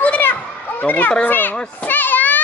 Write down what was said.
Komputer ya. Komputer kan, Mas. Sik ya.